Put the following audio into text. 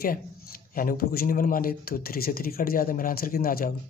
है, यानी ऊपर कुछ नहीं 1 मान ले तो 3 से 3 कट जाता है, मेरा आंसर कितना आ जाएगा?